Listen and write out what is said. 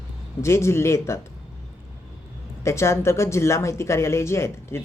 जे जिल्हे येतात त्याच्या अंतर्गत जिल्हा माहिती कार्यालय जी आहेत.